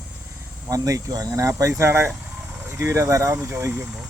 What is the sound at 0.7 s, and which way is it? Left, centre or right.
Speech, right.